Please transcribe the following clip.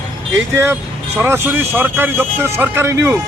এই যে সরাসরি সরকারি দপ্তর সরকারি নিয়োগ।